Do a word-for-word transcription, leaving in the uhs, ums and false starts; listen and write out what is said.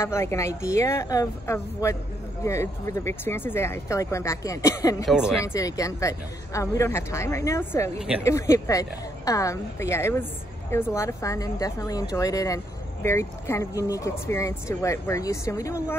Like an idea of, of what you know, the experiences. I feel like going back in and Totally. experiencing it again, but Yeah. um, we don't have time right now. So even Yeah. if we, but Yeah. um, but yeah, it was it was a lot of fun and definitely enjoyed it, and very kind of unique experience to what we're used to. And we do a lot.